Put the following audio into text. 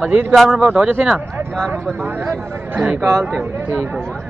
मजीद प्यार मोहब्बत हो जैसी ना? प्यार मोहब्बत हो जैसी। ठीक। काल ते हो। ठीक हो।